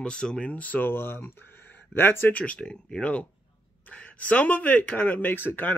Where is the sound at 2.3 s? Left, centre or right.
Left.